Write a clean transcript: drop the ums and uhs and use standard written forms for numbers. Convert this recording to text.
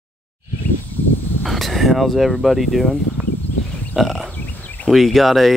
How's everybody doing? We got a